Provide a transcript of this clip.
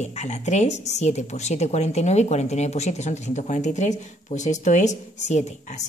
A la 3, 7 por 7, 49, y 49 por 7 son 343, pues esto es 7 a